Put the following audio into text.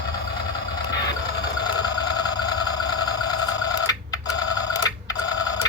(no speech)